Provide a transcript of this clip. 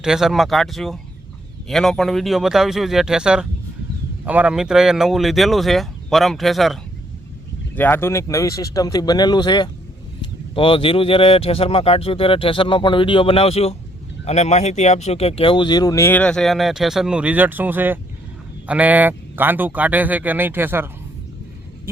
ઠેસરમાં કાઢશું, એનો પણ વિડીયો બતાવીશું. જે ઠેસર અમારા મિત્રએ નવું લીધેલું છે, પરમ ઠેસર, જે આધુનિક નવી સિસ્ટમથી બનેલું છે. તો જીરું જ્યારે ઠેસરમાં કાઢશું ત્યારે ઠેસરનો પણ વિડીયો બનાવશું અને માહિતી આપશું કે કેવું જીરું નીહરે છે અને ઠેસરનું રિઝલ્ટ શું છે અને કાંધું કાઢે છે કે નહીં ઠેસર.